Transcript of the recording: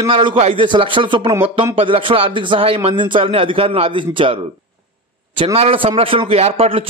చిన్నారులకు 5 లక్షల చొప్పున మొత్తం 10 లక్షల ఆర్థిక సహాయం అందించాలని అధికారులను ఆదేశించారు. చిన్నారుల సంరక్షణకు ఏర్పాట్లు.